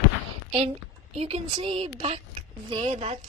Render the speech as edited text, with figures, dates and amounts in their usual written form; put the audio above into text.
And you can see back there, that's